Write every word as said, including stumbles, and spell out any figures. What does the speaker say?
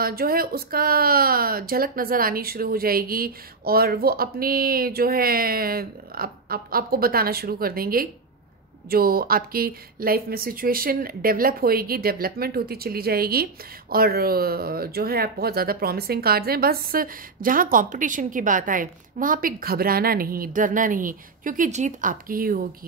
जो है उसका झलक नज़र आनी शुरू हो जाएगी और वो अपने जो है आप, आप, आपको बताना शुरू कर देंगे। जो आपकी लाइफ में सिचुएशन डेवलप होएगी, डेवलपमेंट होती चली जाएगी और जो है आप बहुत ज़्यादा प्रॉमिसिंग कार्ड्स हैं। बस जहाँ कंपटीशन की बात आए वहाँ पे घबराना नहीं, डरना नहीं, क्योंकि जीत आपकी ही होगी।